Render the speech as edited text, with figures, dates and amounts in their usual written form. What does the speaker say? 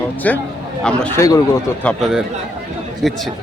হচ্ছে, আমরা সেই গরুগুলো তথ্য আপনাদের দিচ্ছি।